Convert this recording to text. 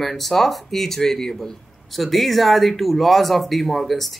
Elements of each variable. So these are the two laws of De Morgan's.